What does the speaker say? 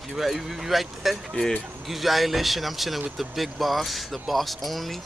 You right there? Yeah. Gives you Annihilation. I'm chilling with the big boss, the boss only.